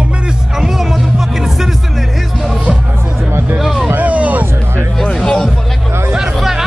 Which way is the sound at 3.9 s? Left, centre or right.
Right.